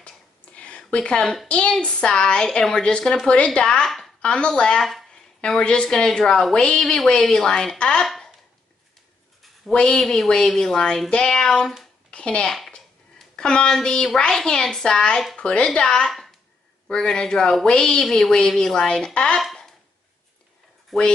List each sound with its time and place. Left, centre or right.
0.0 s a sound: left
1.2 s a woman's voice: centre
1.5 s speech: left
3.8 s a woman's voice: centre
4.2 s speech: centre
9.7 s speech: centre
10.0 s a woman's voice: centre
18.0 s speech: centre
20.9 s a woman's voice: centre